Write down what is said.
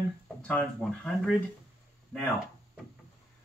Times 100. Now,